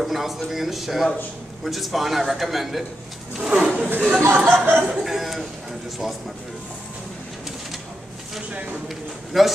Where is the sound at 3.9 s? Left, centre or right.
Right.